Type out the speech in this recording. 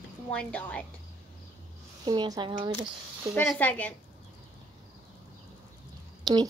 One dot. Give me a second. Let me just do this. Been a second. Give me.